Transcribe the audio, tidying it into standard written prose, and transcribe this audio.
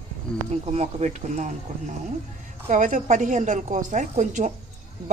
ఇంకో మొక్క పెట్టుకుందాం అనుకుంటున్నాము. కాకపోతే 15 రోజులకు ఒకసారి కొంచెం.